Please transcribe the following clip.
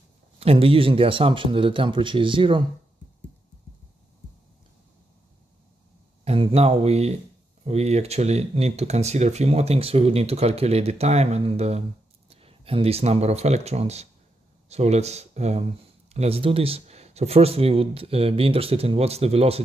And we're using the assumption that the temperature is zero. And now we actually need to consider a few more things. We would need to calculate the time and this number of electrons. So let's do this. So first we would be interested in what's the velocity.